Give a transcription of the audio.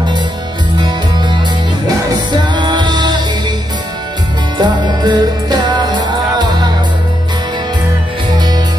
Rasa ini tak tertahan.